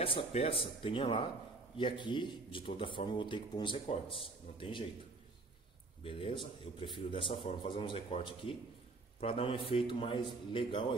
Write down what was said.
Essa peça tenha lá e aqui, de toda forma, eu vou ter que pôr uns recortes. Não tem jeito. Beleza? Eu prefiro dessa forma, fazer uns recortes aqui para dar um efeito mais legal.